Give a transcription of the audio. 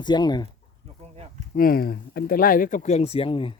เสียงน่ะ ยกลงแล้ว อันตรายเด้อกับเครื่องเสียงนี่